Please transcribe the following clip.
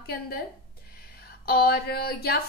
के अंदर, और या।